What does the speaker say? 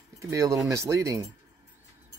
It can be a little misleading.